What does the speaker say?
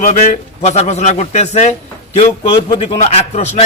ভাবে প্রচার প্রচারণা করতেছে, কেউ কেউর প্রতি কোনো আক্রোশ নাই।